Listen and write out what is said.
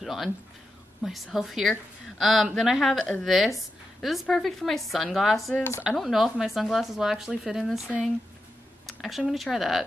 Put it on myself here. Then I have this. This is perfect for my sunglasses. I don't know if my sunglasses will actually fit in this thing. Actually, I'm going to try that.